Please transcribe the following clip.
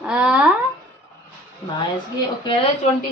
हाँ? भैंस की वो कह रहे चोंटी।